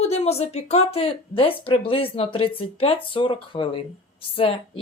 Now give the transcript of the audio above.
Будемо запікати десь приблизно 35-40 хвилин. Все.